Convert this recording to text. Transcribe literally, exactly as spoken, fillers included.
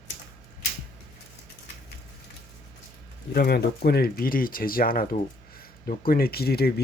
이러면 노끈을 미리 재지 않아도 노끈의 길이를